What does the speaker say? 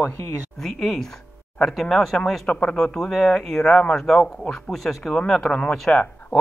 He is the eighth. Artimiausia maisto parduotuvė yra maždaug už pusės kilometro nuo čia. O.